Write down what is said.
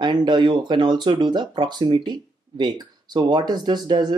And you can also do the proximity wake. So what is this does?